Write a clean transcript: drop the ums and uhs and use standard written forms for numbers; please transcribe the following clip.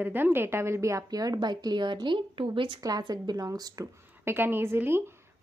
Data will be appeared by clearly to which class it belongs to. We can easily